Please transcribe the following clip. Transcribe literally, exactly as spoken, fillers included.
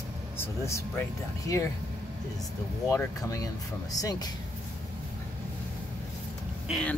So this right down here is the water coming in from a sink. And